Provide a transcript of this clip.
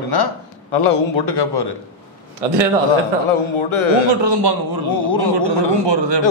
அப்படின்னா நல்லா ஊம் போட்டு கேட்பாரு. அதேதான், நல்லா ஊம் போட்டு ஊங்கொட்டுறதும்பாங்க ஊர்ல. ஊம் போடுறது.